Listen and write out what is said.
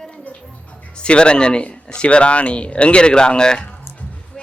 சிவரஞ்சனி, சிவராணி. எங்கே இருக்கிறாங்க?